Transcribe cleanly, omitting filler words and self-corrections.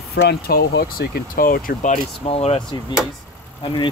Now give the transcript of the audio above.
Front tow hook so you can tow out your buddy's smaller SUVs. Underneath.